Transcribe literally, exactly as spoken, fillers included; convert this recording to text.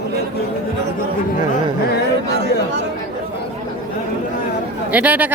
হ্যাঁ হ্যাঁ হ্যাঁ। এটা এটা।